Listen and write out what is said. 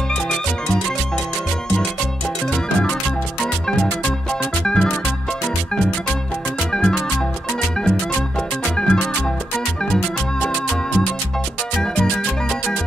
(no speech)